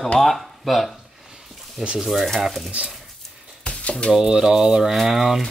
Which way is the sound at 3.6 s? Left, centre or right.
Left.